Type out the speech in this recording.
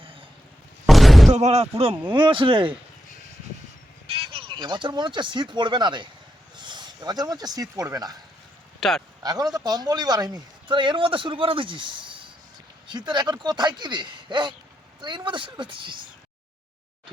তো বড় পুরো মোষ রে। এবছর মনে হচ্ছে শীত পড়বে না রে, এবছর মনে হচ্ছে শীত পড়বে না। স্টার্ট। এখনো তো কম্বলই বাড়ায়নি, তোরা এর মধ্যে শুরু করে দিচ্ছিস শীতের। এখন কোথায় কি রে? এ তোরা এর মধ্যে শুরু করে দিচ্ছিস।